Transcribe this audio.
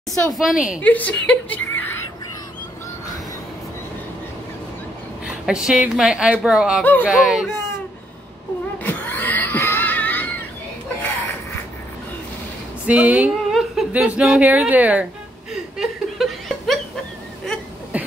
So funny? You shaved your eyebrow. I shaved my eyebrow off, you guys. See? There's no hair there.